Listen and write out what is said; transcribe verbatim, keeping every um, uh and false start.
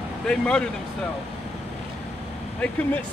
They murder themselves. They commit